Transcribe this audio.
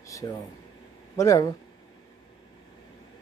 So, whatever.